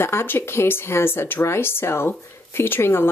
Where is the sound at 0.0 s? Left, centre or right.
Left.